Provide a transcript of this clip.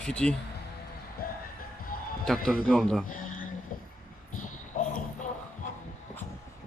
Graffiti. I tak to wygląda.